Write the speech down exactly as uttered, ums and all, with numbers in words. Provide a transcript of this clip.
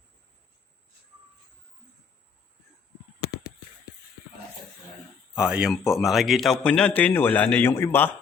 Ah, ayan po. Makikita po natin, wala na yung iba.